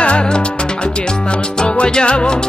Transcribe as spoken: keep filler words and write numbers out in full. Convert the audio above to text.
Aquí está nuestro guayabo.